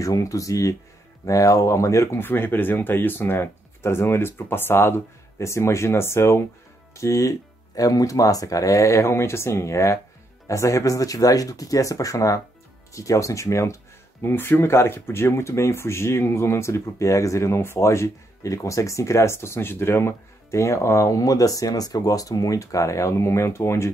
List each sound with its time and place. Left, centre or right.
0.0 s speech: left
2.1 s speech: left
14.2 s speech: left